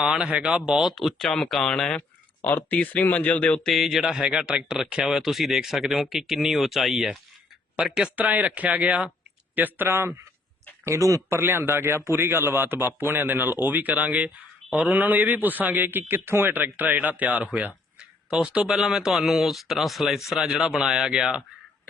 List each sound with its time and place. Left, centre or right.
0.0 s speech: centre
2.6 s speech: left
3.7 s speech: centre
8.1 s a man's voice: right
10.8 s speech: right
11.3 s a man's voice: right; by 21.4 s centre